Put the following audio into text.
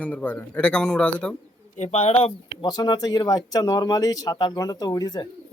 সুন্দর পায়রা। এটা কেমন উড়া আছে তাও? এই পায়রাটা বসানো আছে, এর বাচ্চা নর্মালি 7-8 ঘন্টা তো উড়েছে।